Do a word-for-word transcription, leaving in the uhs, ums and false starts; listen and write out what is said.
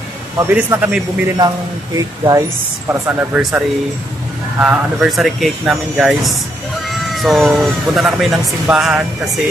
Mabilis na kami bumili ng cake guys para sa anniversary uh, anniversary cake namin guys. So punta na kami ng simbahan kasi.